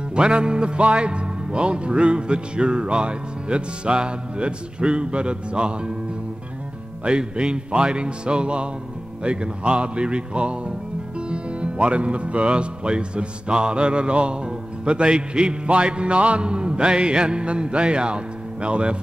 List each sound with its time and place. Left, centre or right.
0.1 s music: right
7.1 s music: right